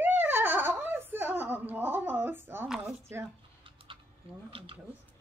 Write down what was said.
Yeah, awesome. Almost, almost, yeah. One more time, toes.